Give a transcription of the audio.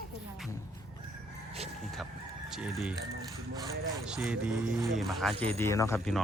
นี่ครับ เจดีย์ เจดีย์ มหาเจดีย์เนาะครับพี่น้อง